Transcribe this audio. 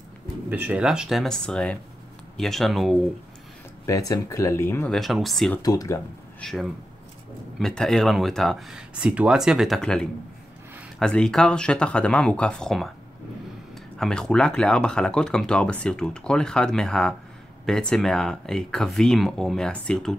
בשאלה 12 יש לנו בעצם כללים ויש לנו שרטוט גם, שמתאר לנו את הסיטואציה ואת הכללים. אז לעיקר שטח אדמה מוקף חומה, המחולק לארבע חלקות כמתואר בשרטוט. כל אחד בעצם מהקווים או מהשרטוט.